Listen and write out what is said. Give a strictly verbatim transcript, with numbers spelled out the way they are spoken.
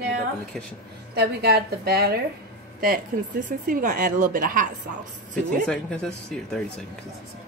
Now up in the kitchen. That we got the batter, that consistency, we're gonna add a little bit of hot sauce to it. fifteen second consistency or thirty second consistency?